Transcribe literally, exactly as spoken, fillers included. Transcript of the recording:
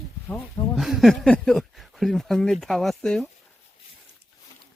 다, 다 왔습니다. 우리 막내 다 왔어요?